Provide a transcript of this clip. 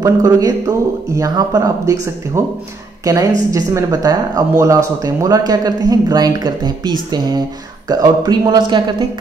Open करोगे तो यहाँ पर आप देख सकते हो कैनाइंस, जैसे मैंने बताया, अब मोलार्स होते हैं। मोलार क्या करते हैं? ग्राइंड करते हैं, पीसते हैं। और प्री मोलार्स क्या करते हैं?